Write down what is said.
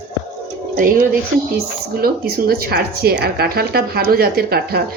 আর এইগুলো দেখছেন পিসগুলো কি সুন্দর ছাড়ছে। আর কাঁঠালটা ভালো জাতের কাঁঠাল।